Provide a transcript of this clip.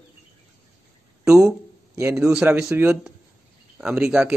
2 यानी दूसरा विश्व युद्ध अमेरिका के।